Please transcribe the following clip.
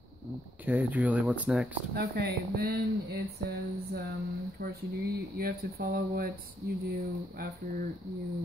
Okay, Julie, what's next? Okay, then it says, of course, you have to follow what you do after you.